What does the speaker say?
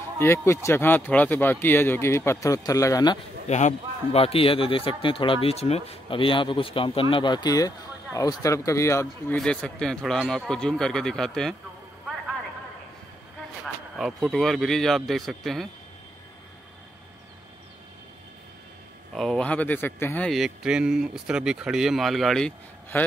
ये कुछ जगह थोड़ा सा बाकी है जो कि अभी पत्थर उत्थर लगाना यहाँ बाकी है। तो देख सकते हैं थोड़ा बीच में अभी यहाँ पे कुछ काम करना बाकी है। और उस तरफ का भी आप भी देख सकते हैं, थोड़ा हम आपको जूम करके दिखाते हैं। और foot over bridge आप देख सकते हैं। और वहाँ पे देख सकते हैं एक ट्रेन उस तरफ भी खड़ी है, मालगाड़ी है।